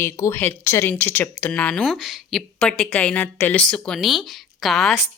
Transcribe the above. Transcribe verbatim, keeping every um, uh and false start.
నీకు హెచ్చరించి చెప్తున్నాను. ఇప్పటికైనా తెలుసుకొని కాస్త.